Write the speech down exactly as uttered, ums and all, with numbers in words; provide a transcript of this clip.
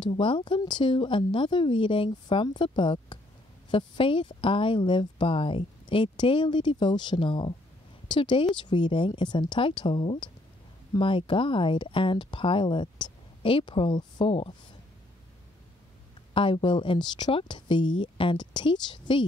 Welcome to another reading from the book, The Faith I Live By, a daily devotional. Today's reading is entitled, My Guide and Pilot, April fourth. I will instruct thee and teach thee.